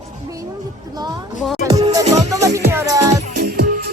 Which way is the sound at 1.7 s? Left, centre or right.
Centre.